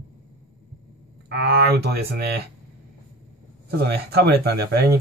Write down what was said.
アウトですね。ちょっとね、タブレットなんでやっぱやりにく